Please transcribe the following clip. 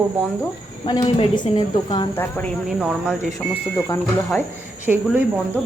বন্ধ, মানে ওই মেডিসিনের দোকান, তারপরে এমনি নর্মাল যে সমস্ত দোকানগুলো হয় সেইগুলোই বন্ধ।